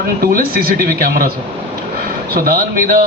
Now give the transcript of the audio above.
Tool is CCTV cameras. So దాని మీద.